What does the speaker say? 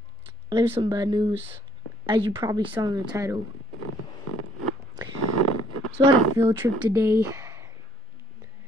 I have some bad news, as you probably saw in the title. So I had a field trip today.